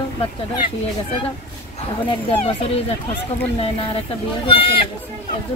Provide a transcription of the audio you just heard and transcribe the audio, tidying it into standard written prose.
বাচ্চাটা শুয়ে গেছে গা। এখন 1-1.5 বছরই যা খোঁজ খবর নেয় না, আর একটা বিয়ে করে চলে গেছে। একজন।